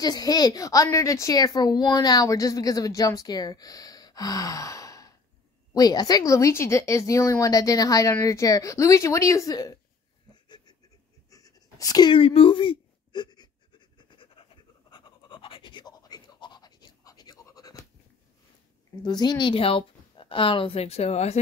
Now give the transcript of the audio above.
Just hid under the chair for 1 hour just because of a jump scare. Wait, I think Luigi is the only one that didn't hide under the chair. Luigi, what do you Scary movie. Does he need help? I don't think so. I think.